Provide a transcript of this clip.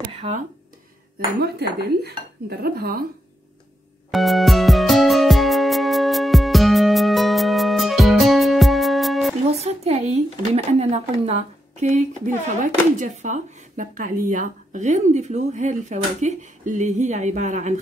تاعها معتدل، ندربها. الوصفة تاعي بما اننا قلنا كيك بالفواكه الجافه، نبقى عليا غير نضيف له هاد الفواكه اللي هي عبارة عن.